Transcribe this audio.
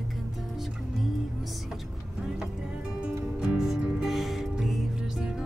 Cantas comigo um circo Mardi Gras, livres de.